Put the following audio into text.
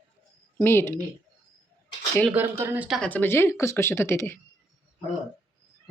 मीठ. मीठ. तेल गरम करूनच टाकायचं, म्हणजे खुसखुशीत होते ते. हळद.